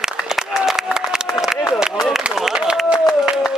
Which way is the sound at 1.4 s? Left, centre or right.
Centre.